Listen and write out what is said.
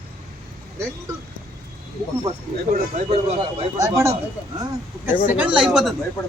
రెండు ముక్కులు పట్టుకో. భయపడద్దు. ఒక సెకండ్లో అయిపోతుంది.